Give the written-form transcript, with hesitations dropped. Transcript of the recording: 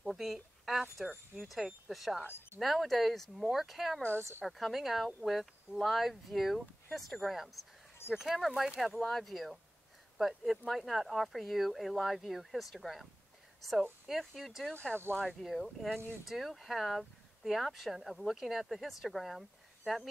Will be after you take the shot. Nowadays, more cameras are coming out with LiveView histograms. Your camera might have live view, but it might not offer you a live view histogram. So if you do have live view and you do have the option of looking at the histogram, that